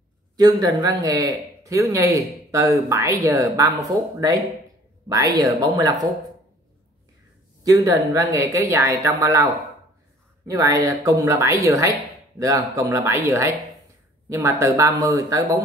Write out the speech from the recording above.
Chương trình văn nghệ thiếu nhi từ 7 giờ 30 phút đến 7 giờ 45 phút. Chương trình văn nghệ kéo dài trong bao lâu? Như vậy cùng là 7 giờ hết, được không? Cùng là 7 giờ hết. Nhưng mà từ 30 tới 40.